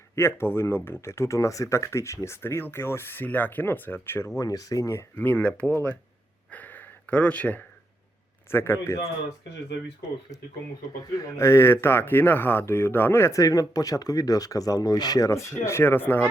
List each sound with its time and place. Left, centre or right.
0.2 s speech: left
4.4 s speech: left
5.1 s speech: left
6.5 s gasp: left
8.4 s speech: left
11.0 s speech: left
13.3 s speech: left
15.3 s speech: left